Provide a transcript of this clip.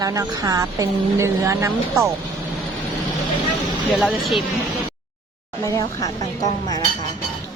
แล้วนะคะเป็นเนื้อน้ำตก เดี๋ยวเราจะชิม ไม่ได้เอาขาตั้งกล้องมานะคะ